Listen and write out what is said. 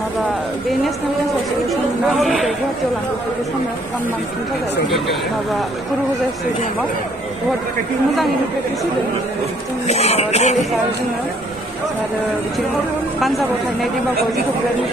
माबा बे national dance एस'सियेसना जोंखौ गुवाहाटियाव लांदों बे सानाव 1 मान्थनि थाखाय माबा सरुसजाइ स्टेडियामाव बहुद मोजाङैनो प्रेक्टिस होदों जोंनि माबा दले सार जोङो आरो बिथिं पान्जाबाव थाहैनाय दिबाकर जोंखौ बिराद।